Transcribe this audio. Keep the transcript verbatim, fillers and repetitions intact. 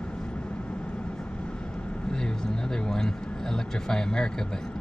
There's another one, Electrify America, but.